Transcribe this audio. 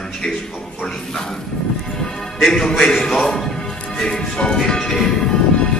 Francesco Oliva. Detto questo, so che c'è.